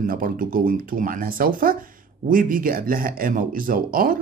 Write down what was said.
قلنا برضو going to معناها سوف، وبيجي قبلها am و is و are.